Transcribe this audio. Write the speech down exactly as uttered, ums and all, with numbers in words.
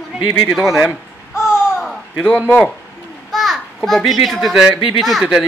B B ti dawn em? Ti dawn maw? Ko bo B B chu te te B B chu te te.